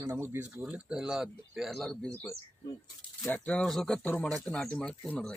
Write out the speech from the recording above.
ನಮಗೆ ಬೀಜಕ್ಕೆ ಬರಲಿ, ಎಲ್ಲರೂ ಬೀಜಕ್ಕೆ ಟ್ರ್ಯಾಕ್ಟರ್ ಸುಖ ತರು ಮಾಡಕ್ಕೆ, ನಾಟಿ ಮಾಡಕ್ಕೆ ನಡ್ದೈತಿ.